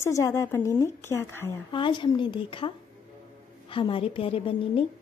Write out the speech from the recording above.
सबसे ज़्यादा बन्नी ने क्या खाया? आज हमने देखा हमारे प्यारे बन्नी ने।